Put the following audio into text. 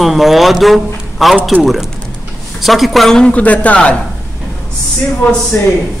Modo altura. Só que qual é o único detalhe? Se você